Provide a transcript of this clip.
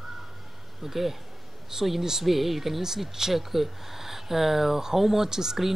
Okay, so in this way you can easily check how much screen.